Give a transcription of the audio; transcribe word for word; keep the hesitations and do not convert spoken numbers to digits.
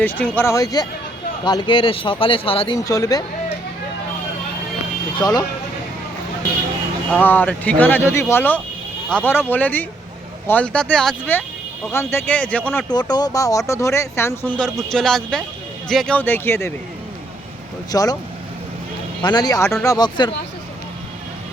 Testing করা হয়েছে, কালকের সকালে সারাদিন চলবে। চলো, আর ঠিকানা যদি বলো আবারও বলে দিই, ফলতাতে আসবে, ওখান থেকে যে কোনো টোটো বা অটো ধরে শ্যামসুন্দরপুর চলে আসবে, যে কেউ দেখিয়ে দেবে। তো চলো, ফাইনালি আঠারোটা বক্সের।